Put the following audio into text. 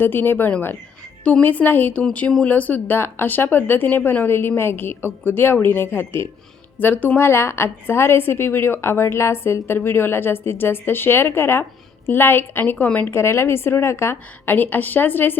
पद्धतीने बनवाल. तुम्हीच नाही, तुमची मुलंसुद्धा अशा पद्धतीने बनवलेली मॅगी अगदी आवडीने खातील. जर तुम्हाला आजचा हा रेसिपी व्हिडिओ आवडला असेल तर व्हिडिओला जास्तीत जास्त शेअर करा, लाईक आणि कॉमेंट करायला विसरू नका आणि अशाच रेसिपी.